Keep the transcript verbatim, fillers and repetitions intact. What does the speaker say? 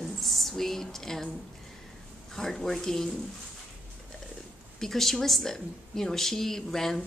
Sweet and hardworking, because she was, the, you know, she ran.